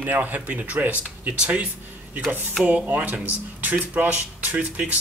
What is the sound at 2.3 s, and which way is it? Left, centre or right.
Speech, right.